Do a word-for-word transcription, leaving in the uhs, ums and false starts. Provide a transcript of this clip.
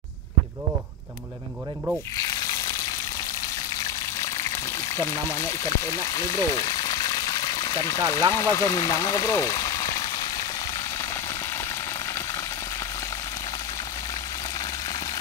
Oke bro, kita mulai menggoreng bro. Ikan namanya ikan enak nih bro. Ikan kalang bahasa Minang bro.